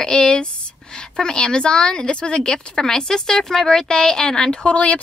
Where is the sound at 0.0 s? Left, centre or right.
Centre.